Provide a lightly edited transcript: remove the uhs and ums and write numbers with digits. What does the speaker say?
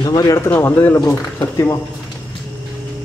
இந்த மாதிரி இடத்துக்கு நான் வந்ததே இல்லை ப்ரோ, சத்தியமாக.